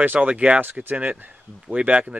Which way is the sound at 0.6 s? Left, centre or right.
Right.